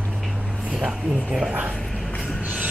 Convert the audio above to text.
Tidak, ini, Pak.